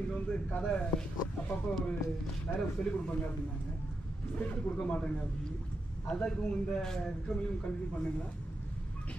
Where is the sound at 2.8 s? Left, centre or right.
Centre.